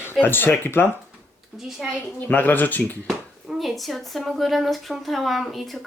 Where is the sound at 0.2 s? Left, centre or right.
Left.